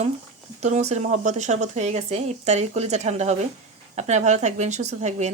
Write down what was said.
তরমুজের মহব্বতের শরবত হয়ে গেছে, ইফতারের কলিজা ঠান্ডা হবে। আপনারা ভালো থাকবেন, সুস্থ থাকবেন।